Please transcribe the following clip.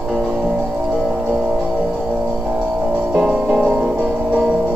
(no speech)